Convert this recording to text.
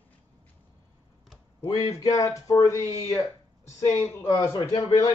We've got for the Tampa Bay Lightning.